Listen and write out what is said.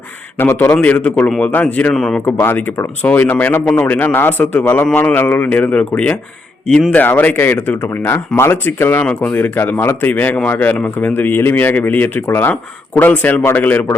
நம்ம தொடர்ந்து எடுத்துக்கொள்ளும் போது தான் ஜீரணம் நமக்கு பாதிக்கப்படும். ஸோ நம்ம என்ன பண்ணோம் அப்படின்னா, நார்சத்து வளமான அளவில் நிறைந்திருக்கக்கூடிய இந்த அவரைக்காய் எடுத்துக்கிட்டோம் அப்படின்னா மலச்சிக்கல்லாம் நமக்கு வந்து இருக்காது. மலத்தை வேகமாக நமக்கு வந்து எளிமையாக வெளியேற்றிக் கொள்ளலாம். குடல் செயல்பாடுகள் ஏற்பட.